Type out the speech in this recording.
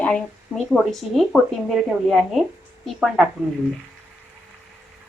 आणि मी थोडीशी ही कोथिंबीर ठेवली आहे, ती पण टाकून घेऊया.